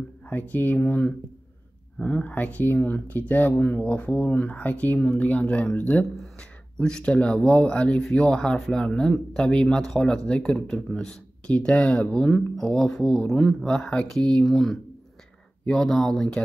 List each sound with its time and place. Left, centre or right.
0.3 s speech: left; by 16.3 s centre